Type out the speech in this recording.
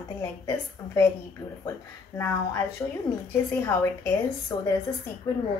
Something like this, very beautiful. Now I'll show you niche se how it is. So there is a sequin work.